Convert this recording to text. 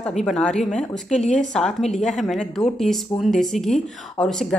अभी बना रही हूँ मैं। उसके लिए साथ में लिया है मैंने 2 टीस्पून देसी घी और उसे